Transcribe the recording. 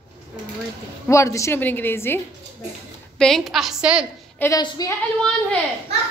وردي. وردي شنو بالإنجليزي؟ Pink. أحسنت. إذا إيش بيها ألوانها؟